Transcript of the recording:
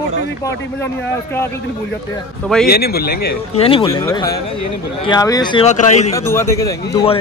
छोटी सी पार्टी मजा नहीं आया, उसके अगले दिन भूल जाते हैं। तो भाई ये नहीं भूलेंगे, ये नहीं भूलेंगे खाया ना, ये नहीं भूलेंगे। क्या अभी सेवा कराई थी, दुआ देके जाएंगे, दुआ।